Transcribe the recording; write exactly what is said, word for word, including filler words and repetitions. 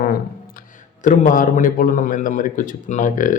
திரும்ப ஆறு மணி போல் நம்ம இந்த மாதிரி குச்சி புண்ணாக்கு.